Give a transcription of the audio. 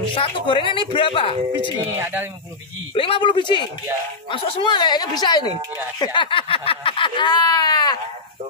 Satu gorengan ini berapa biji? Ini ada 50 biji. 50 biji. Iya. Masuk semua kayaknya bisa ini. Iya, siap.